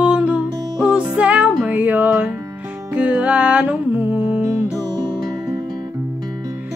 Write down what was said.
O céu maior que há no mundo.